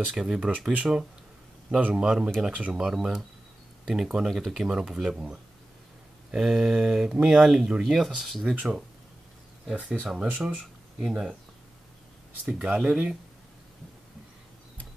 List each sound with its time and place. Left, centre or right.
0.0 s speech: centre
2.4 s speech: centre
2.7 s speech: centre
6.3 s speech: centre
9.7 s speech: centre
12.6 s speech: centre